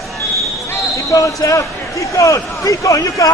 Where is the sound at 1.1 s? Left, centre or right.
Left.